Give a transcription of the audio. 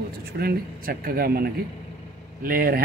చూడండి చక్కగా మనకి లేయర్.